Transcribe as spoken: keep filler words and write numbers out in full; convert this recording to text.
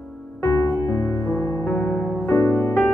(no speech)